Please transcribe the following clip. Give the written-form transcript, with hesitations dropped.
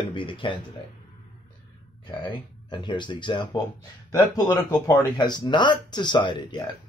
To be the candidate. Okay, and here's the example. That political party has not decided yet.